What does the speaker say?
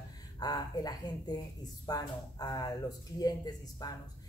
A el agente hispano, a los clientes hispanos.